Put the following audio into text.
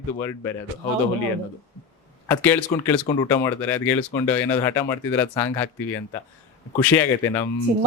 Word ಬೇರೆ ಅದು, ಹೌದು ಹುಲಿ ಅನ್ನೋದು. ಅದು ಕೇಳಿಸ್ಕೊಂಡು ಕೇಳಿಸ್ಕೊಂಡು ಊಟ ಮಾಡ್ತಾರೆ, ಅದು ಕೇಳಿಸ್ಕೊಂಡು ಏನಾದ್ರು ಹಠ ಮಾಡ್ತಿದ್ರೆ ಅದು ಸಾಂಗ್ ಹಾಕ್ತೀವಿ ಅಂತ ಖುಷಿ ಆಗತ್ತೆ ನಮ್ಮ.